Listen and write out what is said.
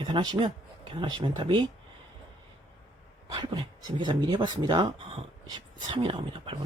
계산하시면 답이 8분의, 선생님 계산 미리 해봤습니다. 13이 나옵니다. 8분의.